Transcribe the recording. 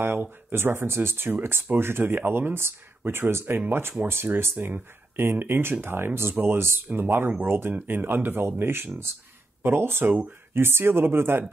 There's references to exposure to the elements, which was a much more serious thing in ancient times, as well as in the modern world in undeveloped nations. But also, you see a little bit of that.